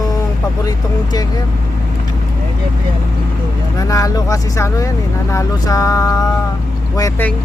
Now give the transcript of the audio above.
Paborito kong checker. Eh, Jeffrey, alam ko ito. Yan. Nanalo kasi sa ano yan eh. Nanalo sa Weteng.